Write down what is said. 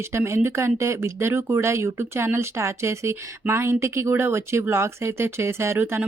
ఇష్టం. ఎందుకంటే ఇద్దరూ కూడా YouTube channel start చేసి మా ఇంటికి కూడా వచ్చి వ్లాగ్స్ అయితే చేశారు. తను.